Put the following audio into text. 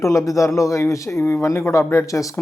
లబ్ధిదారులు ఇవన్నీ కూడా అప్డేట్ చేసుకుని.